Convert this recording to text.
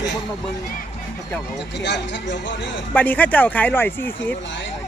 คนมาเบิ่งเขาเจ้าก็โอเค บัดนี้เขาเจ้าขาย140